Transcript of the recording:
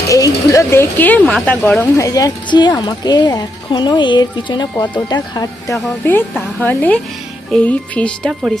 এইগুলো দেখে মাথা গরম হয়ে যাচ্ছে। আমাকে এখনও এর পিছনে কতটা খাটতে হবে তাহলে এই ফ্রিজটা পরিষ্কার।